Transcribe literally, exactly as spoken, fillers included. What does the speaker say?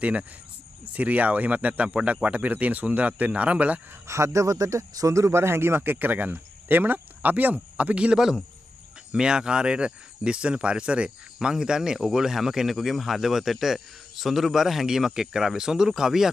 තියෙන සිරියාව එහෙමත් නැත්නම් පොඩ්ඩක් වටපිට තියෙන සුන්දරත්වය නරඹලා හදවතට සොඳුරු බර හැඟීමක් එක් කරගන්න. එහෙමනම් අපි යමු. අපි ගිහිල්ලා බලමු. මේ ආකාරයට දිස්වන පරිසරය මං හිතන්නේ ඔයගොල්ලෝ හැම කෙනෙකුගේම හදවතට සොඳුරු බර හැඟීමක් එක් කරාවි. සොඳුරු කවියක්.